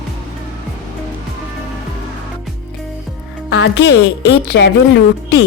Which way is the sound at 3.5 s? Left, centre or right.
Left.